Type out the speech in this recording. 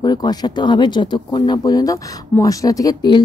করে কষাতে হবে যতক্ষণ না পর্যন্ত মশলা থেকে তেল।